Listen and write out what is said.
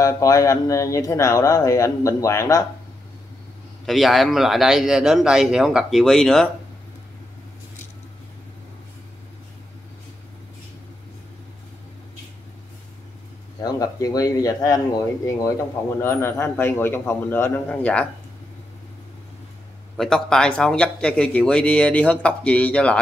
Coi anh như thế nào đó thì anh bệnh hoạn đó. Thì bây giờ em lại đây, đến đây thì không gặp chị Vi nữa. Thì không gặp chị Vi, bây giờ thấy anh ngồi trong phòng mình ơn, thấy anh Phi ngồi trong phòng mình ơn đó khán giả. Vậy tóc tai sao không dắt cho kêu chị Vi đi hớt tóc gì cho lại.